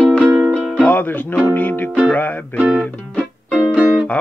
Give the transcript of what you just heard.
Oh, there's no need to cry, babe.